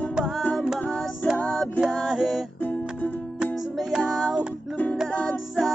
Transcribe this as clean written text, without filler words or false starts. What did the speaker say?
Sumama sa biyahe, sumayaw, lundag sa.